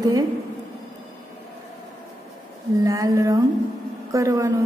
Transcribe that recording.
લાલ રંગ કરવાનો.